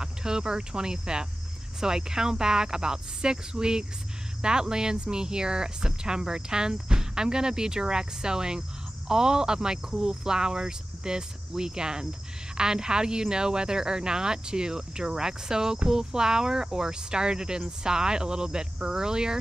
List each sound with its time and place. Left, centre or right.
0.0 s cricket: right
1.8 s speech: right